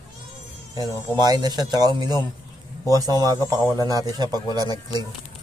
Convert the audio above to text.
Ayan o, kumain na siya tsaka uminom. Bukas ng umaga, pakawalan natin siya pag wala nag-claim.